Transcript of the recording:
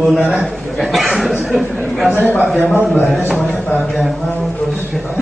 Nana. Rasanya Pak Jamal juga ada semuanya, Pak Jamal terus.